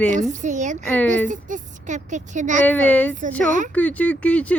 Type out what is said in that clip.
Seeing. Evet. This is the cupcake. Evet, çok küçük küçük.